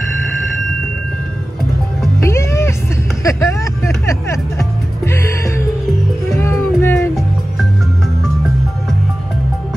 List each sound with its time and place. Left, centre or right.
2.2 s music: centre
3.3 s a sound: centre
5.0 s music: centre